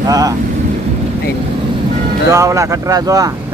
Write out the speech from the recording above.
હા, જો આ ઓલા ખટરા જો.